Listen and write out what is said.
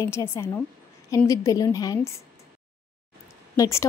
చేశాను and with balloon hands. Next.